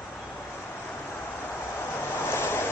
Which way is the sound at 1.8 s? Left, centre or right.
Left.